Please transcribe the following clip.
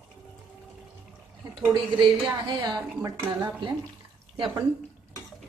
थोडी ग्रेव्ही आहे या मटणाला आपल्या, ती आपण.